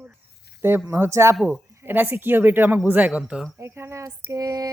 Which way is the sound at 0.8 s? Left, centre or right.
Right.